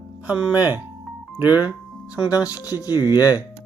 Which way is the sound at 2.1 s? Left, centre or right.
Left.